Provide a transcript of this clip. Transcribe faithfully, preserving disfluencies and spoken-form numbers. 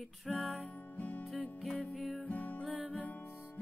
Try to give you limits.